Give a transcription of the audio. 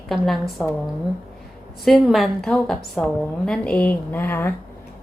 กำลังสอง ซึ่งมันเท่ากับ 2 นั่นเองนะคะ